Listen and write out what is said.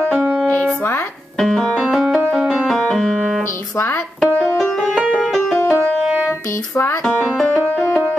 A flat, E flat, B flat,